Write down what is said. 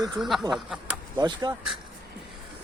Hiç unutma. Başka?